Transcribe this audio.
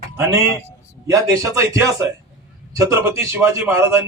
आणि या देशाचा इतिहास आहे, छत्रपती शिवाजी महाराजांनी.